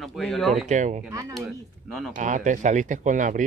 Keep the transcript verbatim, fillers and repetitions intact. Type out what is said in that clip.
No pude, yo le dije ¿Por qué vos? Que no pude. No, no pude. Ah, te saliste con la brisa.